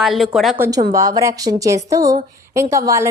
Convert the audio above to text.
వాళ్ళు కూడా కొంచెం ఓవర్ యాక్షన్ చేస్తూ ఇంకా వాళ్ళ.